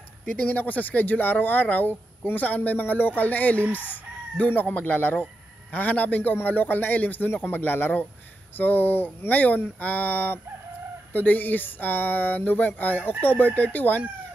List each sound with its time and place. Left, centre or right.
0.2 s speech: left
0.6 s speech: left